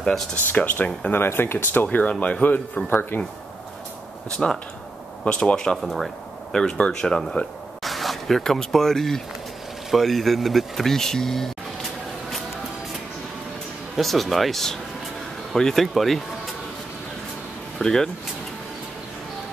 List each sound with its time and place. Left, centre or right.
0.5 s speech: left
1.1 s speech: left
2.9 s speech: left
4.4 s speech: centre
5.2 s speech: left
5.6 s speech: centre
7.8 s speech: centre
13.9 s speech: centre
17.7 s speech: centre